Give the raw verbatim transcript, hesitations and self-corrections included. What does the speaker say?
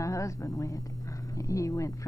My husband went. He went from.